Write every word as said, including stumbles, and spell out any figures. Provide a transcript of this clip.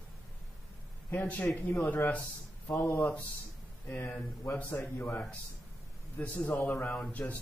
Handshake, email address, follow-ups, and website U X. This is all around just